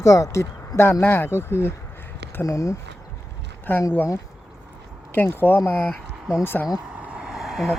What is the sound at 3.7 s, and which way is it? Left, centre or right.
Speech, left.